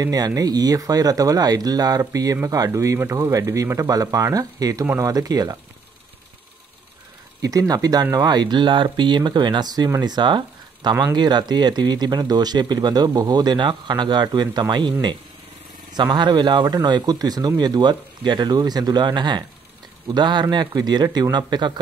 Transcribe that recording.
යන්නේ EFI රථවල idle RPM එක අඩුවීමට හෝ වැඩිවීමට බලපාන හේතු මොනවද කියලා. ඉතින් අපි දන්නවා idle RPM එක වෙනස් වීම නිසා තමන්ගේ රථයේ ඇති වී තිබෙන දෝෂය පිළිබඳව බොහෝ දෙනා කනගාටුවෙන් තමයි ඉන්නේ. සමහර වෙලාවට නොයෙකුත් විසඳුම් යෙදුවත් ගැටලුව විසඳුලා නැහැ. උදාහරණයක් විදියට ටියුන් අප් එකක්.